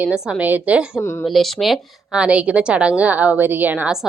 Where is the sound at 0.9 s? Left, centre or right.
Left.